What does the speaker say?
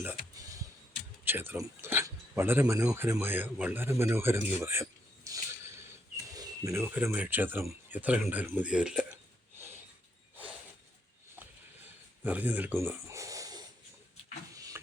ക്ഷേത്രം വളരെ മനോഹരമായ, വളരെ മനോഹരം എന്ന് പറയാം. മനോഹരമായ ക്ഷേത്രം എത്ര കണ്ടാലും മതിയാവില്ല. നിറഞ്ഞു നിൽക്കുന്ന.